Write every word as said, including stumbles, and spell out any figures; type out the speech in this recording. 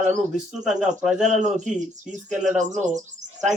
విస్తృతంగా ప్రజలలోకి తీసుకెళ్లడంలో.